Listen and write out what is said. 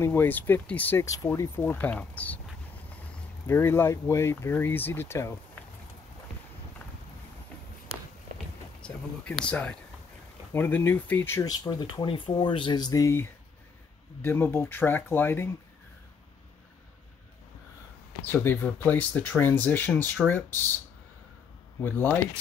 Weighs 56, 44 pounds. Very lightweight, very easy to tow. Let's have a look inside. One of the new features for the 24s is the dimmable track lighting. So they've replaced the transition strips with lights.